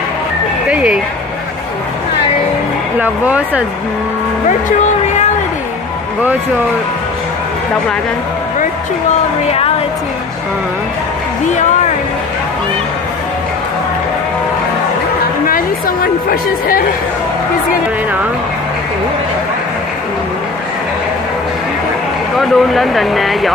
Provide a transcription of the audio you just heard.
Cái gì? Là versus Virtual reality. Virtual, đọc lại coi. Virtual reality. Ờ. VR. Imagine someone pushes him. He's gonna. Này nọ. Ừ. Có đun London nè.